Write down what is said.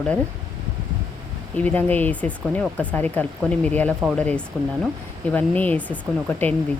ఈ విధంగా వేసేసుకొని ఒక్కసారి కలుపుకొని మిరియాల పౌడర్ వేసుకున్నాను. ఇవన్నీ వేసేసుకొని ఒక 10.